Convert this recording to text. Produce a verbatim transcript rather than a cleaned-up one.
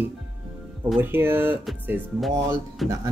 Over here it says malt. The